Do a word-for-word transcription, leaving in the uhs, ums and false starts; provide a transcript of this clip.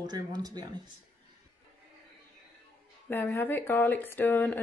Ordering one, to be honest. There we have it, garlic's done.